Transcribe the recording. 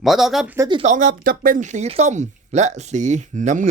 มาต่อครับเซตที่2ครับจะเป็นสีส้มและสีน้ำเงิน